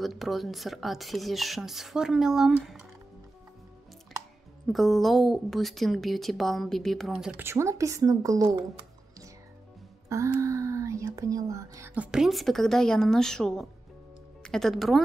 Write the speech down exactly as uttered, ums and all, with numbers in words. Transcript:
Вот бронзер от Physicians Formula. Glow Boosting Beauty Balm би би Bronzer. Почему написано Glow? А, я поняла. Но, в принципе, когда я наношу этот бронзер,